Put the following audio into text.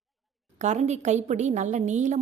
கரண்டி கைப்பிடி நல்ல நீளமாக.